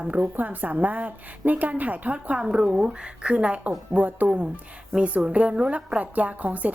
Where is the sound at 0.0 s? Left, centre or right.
Right.